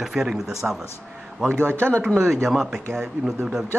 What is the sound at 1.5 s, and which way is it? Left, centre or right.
Speech, right.